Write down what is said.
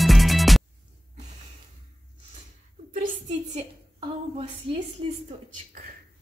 Простите, а у вас есть листочек?